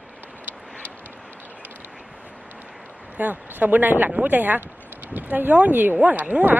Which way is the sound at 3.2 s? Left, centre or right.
Right.